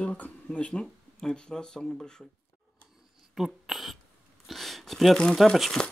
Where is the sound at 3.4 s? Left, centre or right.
Centre.